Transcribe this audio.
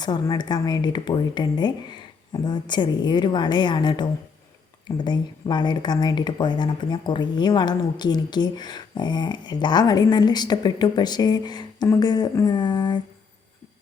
സ്വർണ്ണം എടുക്കാൻ വേണ്ടിയിട്ട് പോയിട്ടുണ്ട്. അപ്പോൾ ചെറിയൊരു വളയാണ് കേട്ടോ. അപ്പോൾ ദേ വള എടുക്കാൻ വേണ്ടിയിട്ട് പോയതാണ്. അപ്പോൾ ഞാൻ കുറേ വള നോക്കി, എനിക്ക് എല്ലാ വളയും നല്ല ഇഷ്ടപ്പെട്ടു. പക്ഷേ നമുക്ക്.